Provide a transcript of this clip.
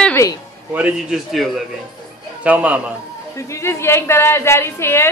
Livy. What did you just do, Livy? Tell Mama. Did you just yank that out of Daddy's hand?